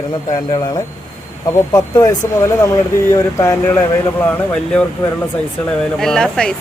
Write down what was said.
വരുന്ന പാൻറ്റുകളാണ്. അപ്പോൾ 10 വയസ്സ് മുതൽ നമ്മളടുത്ത് ഈ ഒരു പാൻറ്റുകൾ അവൈലബിൾ ആണ്. വലിയവർക്ക് വരെയുള്ള സൈസുകൾ അവൈലബിൾ ആണ്.